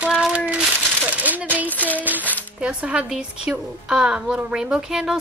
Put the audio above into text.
Flowers to put in the vases. They also have these cute little rainbow candles.